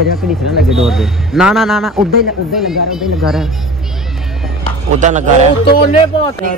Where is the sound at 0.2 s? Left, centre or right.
Centre.